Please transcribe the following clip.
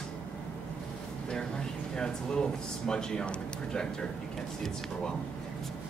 There, yeah, it's a little smudgy on the projector. You can't see it super well.